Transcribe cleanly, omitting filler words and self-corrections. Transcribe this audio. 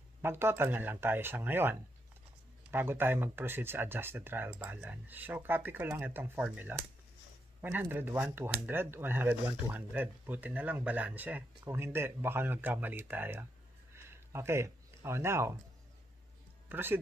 Mag-total na lang tayo sa ngayon bago tayo mag-proceed sa adjusted trial balance. So, copy ko lang itong formula. 101, 200, 101, 200. Buti na lang balance. Kung hindi, baka magkamali tayo. Okay. Oh, now, proceed.